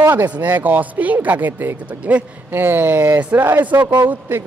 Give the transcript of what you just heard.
はですね、こうスピンかけていくときね、スライスをこう打っていく。